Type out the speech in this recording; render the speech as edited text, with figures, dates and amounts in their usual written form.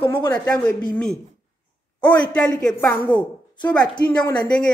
Moko na ntango ebimi oyo etali ke bango so batindi yango na ndenge.